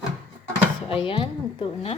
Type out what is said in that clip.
So, ayan, ito na.